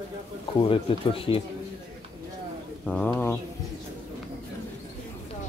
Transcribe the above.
Куры, петухи. А.